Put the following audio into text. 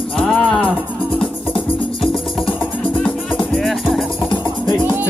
Ah. Hey.